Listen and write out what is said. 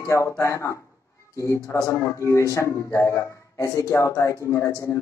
क्या होता है ना कि थोड़ा सा मोटिवेशन मिल जाएगा। ऐसे क्या होता है कि मेरा चैनल।